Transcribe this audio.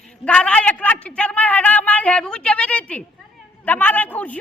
ગારા એકલા કિચડમાં હેડા, અમારે હેડવું કેવી રીતે? તમારે ખુરશી.